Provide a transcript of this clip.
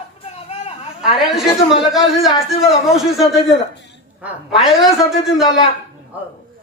ಅರಣ್ಯ ಸಿದ್ದು ಮಲಕಾಲ್ ಸಿದ್ದು ಆಸ್ತಿ ಅಮಾವಾಸ್ಯೆ ಸಂತತಿಯಿಂದ ಮಳೆಗಾಲ ಸಂತತಿಯಿಂದ ಅಲ್ಲ.